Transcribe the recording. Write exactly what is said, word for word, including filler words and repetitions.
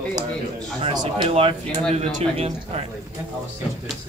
Alright, so you pay life, you can do the two again. Alright. I was so pissed.